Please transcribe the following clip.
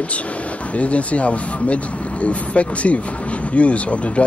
The agency have made effective use of the dry.